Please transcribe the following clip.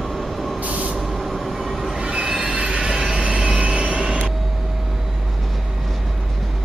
(no speech)